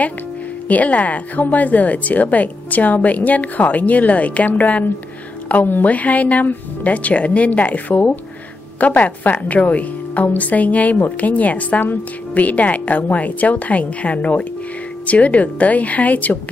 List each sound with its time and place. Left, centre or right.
0.7 s speech: left